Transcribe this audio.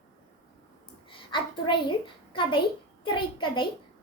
அத்துறையில் கதை, திரைக்கதை,